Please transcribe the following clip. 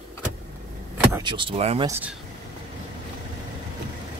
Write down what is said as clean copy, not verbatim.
Adjustable armrest.